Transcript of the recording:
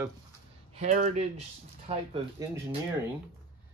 Heritage type of engineering.